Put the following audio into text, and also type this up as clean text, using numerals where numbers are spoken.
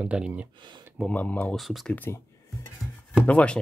Oglądali mnie, bo mam mało subskrypcji. No właśnie.